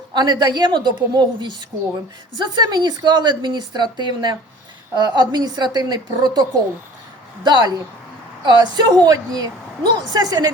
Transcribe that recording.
А не даємо допомогу військовим. За це мені склали адміністративний протокол. Далі. Сьогодні, ну, сесія не